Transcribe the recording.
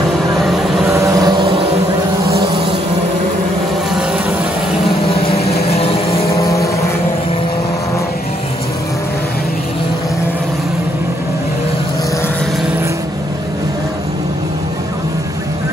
(no speech)